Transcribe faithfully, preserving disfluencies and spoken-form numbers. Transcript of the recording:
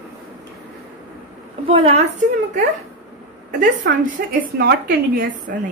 അപ്പോൾ ലാസ്റ്റ് നമുക്ക് this function is not continuous എന്ന്.